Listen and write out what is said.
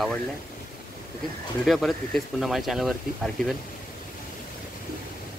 आवडला आहे. ओके, भेटूया परत इथेच पुन्हा माझ्या चॅनलवरती RTL.